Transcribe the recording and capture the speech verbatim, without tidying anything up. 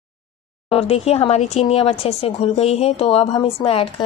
और देखिए हमारी चीनी अब अच्छे से घुल गई है। तो अब हम इसमें ऐड कर।